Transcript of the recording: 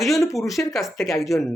একজন পুরুষের কাছ থেকে একজন।